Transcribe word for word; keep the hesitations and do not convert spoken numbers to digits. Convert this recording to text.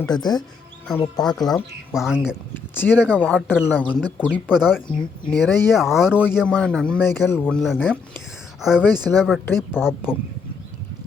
நாம் பார்க்கலாம் வாங்க. சீரக வாட்டரில் வந்து குடிப்பதால் நிறைய ஆரோக்கியமான நன்மைகள் உள்ளன. அவை சிலவற்றை பார்ப்போம்.